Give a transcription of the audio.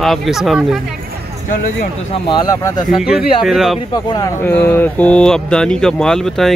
आपके सामने। चलो जी, हुन तुसा माल अपना दसा। ठीक है, फिर आप को अबदानी का माल बताएं।